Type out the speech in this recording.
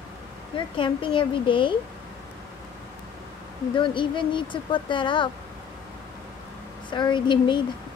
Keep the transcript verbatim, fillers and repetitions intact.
You're camping every day? You don't even need to put that up. It's already made.